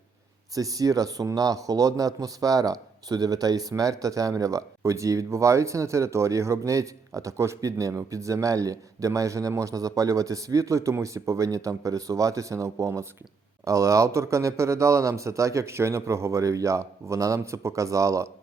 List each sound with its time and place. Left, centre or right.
0.5 s a man's voice: right